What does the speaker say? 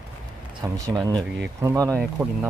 잠시만요. 여기 콜마나에 콜 있나?